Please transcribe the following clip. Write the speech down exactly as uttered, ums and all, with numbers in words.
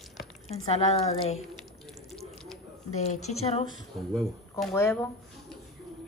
Ensalada de, de chícharos. Con huevo. Con huevo.